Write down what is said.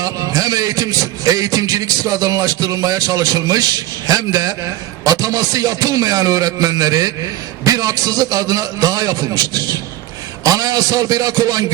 Hem eğitimcilik sıradanlaştırılmaya çalışılmış hem de ataması yapılmayan öğretmenleri bir haksızlık adına daha yapılmıştır. Anayasal bir hak olan